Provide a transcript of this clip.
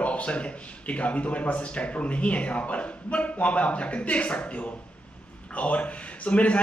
Option है, ठीक है। अभी तो मेरे पास स्टैट्रो नहीं है यहाँ पर, बट वहां पर आप जाके देख सकते हो। और सो मेरे।